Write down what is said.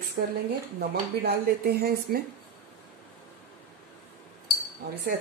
Mix कर लेंगे। नमक भी डाल देते हैं इसमें और इसे।